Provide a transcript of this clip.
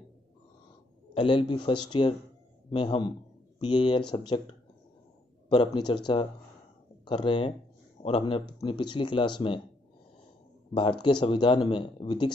LLB first year में हम PIL subject पर अपनी चर्चा कर रहे हैं और हमने अपनी पिछली क्लास में भारत के संविधान में विधिक।